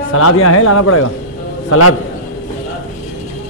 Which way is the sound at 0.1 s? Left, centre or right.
Left.